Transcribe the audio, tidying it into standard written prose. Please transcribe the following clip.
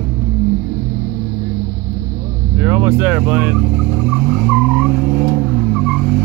You're almost there, Blaine.